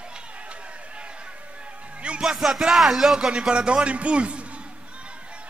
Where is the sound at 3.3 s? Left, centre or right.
Right.